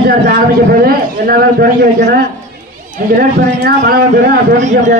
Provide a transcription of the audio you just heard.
ஆரம்பிக்க போது எல்லாரும் தொடங்கி வைக்கணும். நீங்க லேட் பண்ணீங்கன்னா மழை வந்துடும், அது தொடங்கிக்க முடியாது.